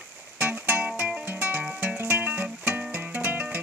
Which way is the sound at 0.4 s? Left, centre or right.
Right.